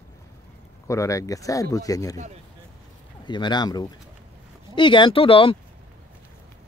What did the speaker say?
Kora reggel. Szervusz, gyönyörű. Ugye, mert rám rúg. Igen, tudom.